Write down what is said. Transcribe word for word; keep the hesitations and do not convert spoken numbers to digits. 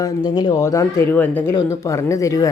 എന്തെങ്കിലും ഓതാൻ തരുമോ, എന്തെങ്കിലും ഒന്ന് പറഞ്ഞു തരുമോ?